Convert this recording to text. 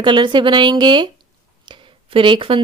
Colour से बनाएंगे, फिर एक फंदा।